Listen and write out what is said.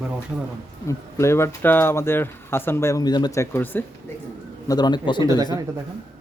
অসাধারণ। ফ্লেভারটা আমাদের হাসান ভাই এবং মিজান ভাই চেক করেছে, ওনাদের অনেক পছন্দ হয়েছে। এটা দেখান, এটা দেখান।